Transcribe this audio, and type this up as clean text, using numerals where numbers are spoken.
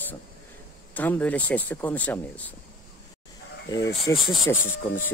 Tam böyle sesli konuşamıyorsun. Sessiz sessiz konuşuyorsun.